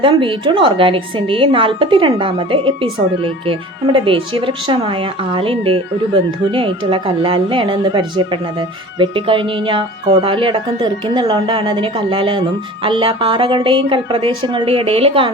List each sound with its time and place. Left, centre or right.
0.0 s a woman's voice: right